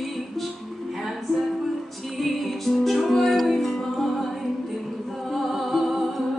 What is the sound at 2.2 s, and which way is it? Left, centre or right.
Music, centre.